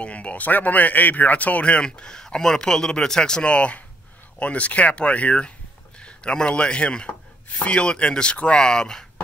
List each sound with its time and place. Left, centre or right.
0.0 s speech: left